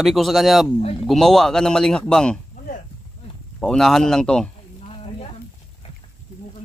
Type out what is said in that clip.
Sabi ko sa kanya, gumawa ka ng maling hakbang. Paunahan lang to.